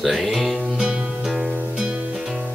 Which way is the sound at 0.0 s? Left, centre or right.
Centre.